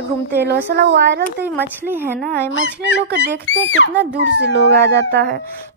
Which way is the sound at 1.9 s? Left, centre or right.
Centre.